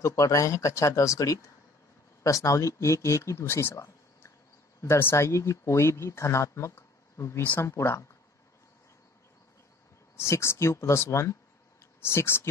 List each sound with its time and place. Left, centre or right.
0.0 s speech: left
10.1 s speech: left